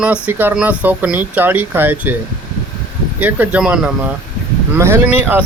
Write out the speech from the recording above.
શિકારના શોખની ચાડી ખાય છે. એક જમાનામાં મહેલની.